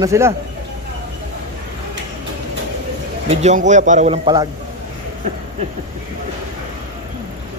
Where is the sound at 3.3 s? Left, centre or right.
Right.